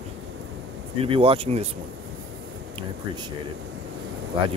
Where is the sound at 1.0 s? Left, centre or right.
Right.